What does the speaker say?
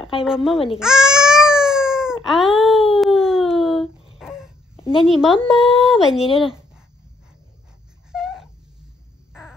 खै मम्मा भनेको। आऊ नानी मम्मा भनिदिनु न।